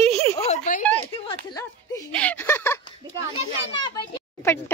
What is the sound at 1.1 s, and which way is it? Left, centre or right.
Speech, centre.